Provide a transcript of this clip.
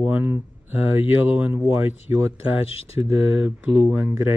One yellow and white you attach to the blue and gray.